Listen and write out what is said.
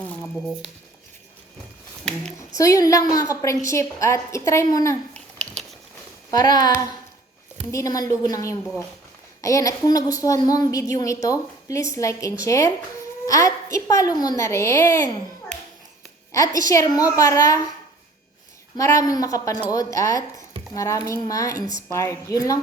Mga buhok. So, yun lang mga ka-friendship. At itry mo na. Para hindi naman lugo ng iyong buhok. Ayan, at kung nagustuhan mo ang video ito, please like and share. At i-follow mo na rin. At i-share mo para maraming makapanood at maraming ma-inspired. Yun lang.